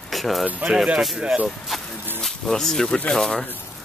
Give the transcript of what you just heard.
God, take a picture of yourself. What a stupid car.